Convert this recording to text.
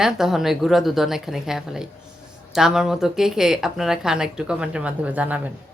তখন ওই গুঁড়া দুধ অনেকখানি খেয়ে ফেলাই। তা আমার মতো কে কে আপনারা খান একটু কমেন্টের মাধ্যমে জানাবেন।